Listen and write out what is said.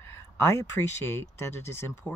I appreciate that it is important.